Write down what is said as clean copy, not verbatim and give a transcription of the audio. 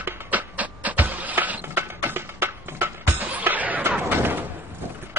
(no speech)